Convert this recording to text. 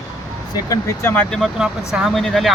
Second फेजच्या माध्यमातून आपण 6 महिने झाले.